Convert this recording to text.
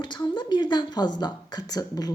Ortamda birden fazla katı bulunur.